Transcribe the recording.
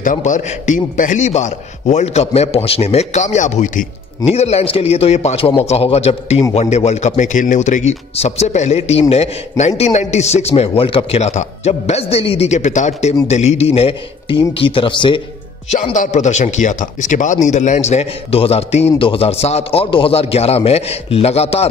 दम पर टीम पहली बार वर्ल्ड कप में पहुंचने में कामयाब हुई थी। नीदरलैंड्स के लिए तो ये पांचवा मौका होगा जब team one day world cup में खेलने उतरेगी। सबसे पहले टीम ने 1996 में वर्ल्ड कप खेला था, जब बेस de Leede के पिता टिम de Leede ने टीम की तरफ से शानदार प्रदर्शन किया था। इसके बाद नीदरलैंड्स ने 2003, 2007 और 2011 में लगातार